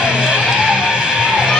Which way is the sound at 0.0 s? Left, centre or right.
Right.